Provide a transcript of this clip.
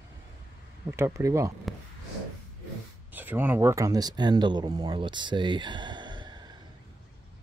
Worked out pretty well. So if you want to work on this end a little more, let's say